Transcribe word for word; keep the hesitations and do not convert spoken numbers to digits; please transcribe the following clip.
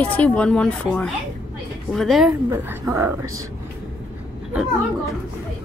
One one four over there, but that's not ours. I don't know.